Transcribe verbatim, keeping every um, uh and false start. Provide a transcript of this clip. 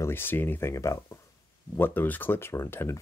Really see anything about what those clips were intended.